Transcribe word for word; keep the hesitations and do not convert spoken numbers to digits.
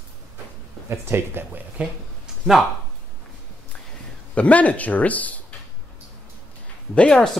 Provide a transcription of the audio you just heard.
Let's take it that way, okay? Now, the managers, they are